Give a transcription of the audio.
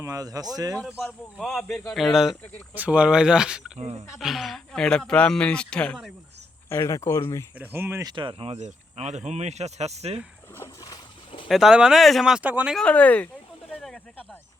মাছ ধরছে। এটা সুপারভাইজার, এটা প্রাইম মিনিস্টার, এটা কর্মী। এটা হোম মিনিস্টার, আমাদের হোম মিনিস্টার ছাড়ছে। এ তাহলে মানে সে মাছটা কনে গেল রে?